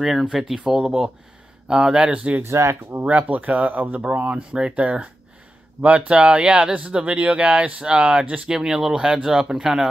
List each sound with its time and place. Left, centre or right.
0.0 s speech: centre
0.7 s speech: right
3.1 s speech: right
4.1 s speech: right
7.1 s speech: right
7.8 s speech: right
8.5 s speech: centre